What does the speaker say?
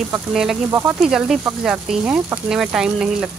पकने लगी, बहुत ही जल्दी पक जाती हैं, पकने में टाइम नहीं लगता।